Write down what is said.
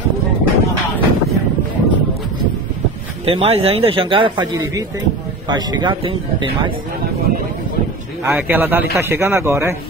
Tem mais ainda jangada para dirigir? Tem? Para chegar? Tem mais? Ah, aquela dali tá chegando agora, é?